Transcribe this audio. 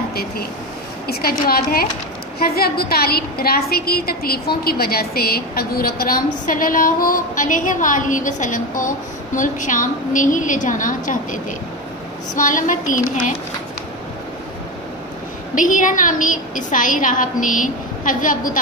चाहते थे? इसका जवाब है, हज़रत अबू तालिब रास्ते की तकलीफ़ों की वजह से हज़ूर अकरम सल्लल्लाहु अलैहि वसल्लम को मुल्क शाम नहीं ले जाना चाहते थे। सवाल नंबर 3 है, बहीरा नामी ईसाई राहब ने हज़रत अबू